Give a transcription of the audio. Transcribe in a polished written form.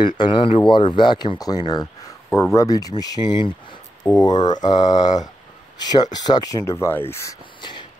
An underwater vacuum cleaner or rubbish machine or suction device.